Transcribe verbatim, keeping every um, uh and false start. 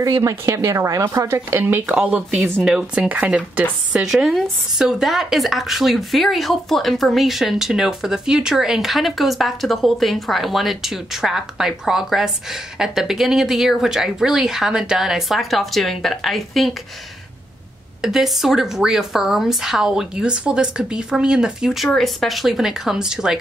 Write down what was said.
Of my Camp NaNoWriMo project and make all of these notes and kind of decisions. So that is actually very helpful information to know for the future, and kind of goes back to the whole thing where I wanted to track my progress at the beginning of the year, which I really haven't done. I slacked off doing, but I think this sort of reaffirms how useful this could be for me in the future, especially when it comes to like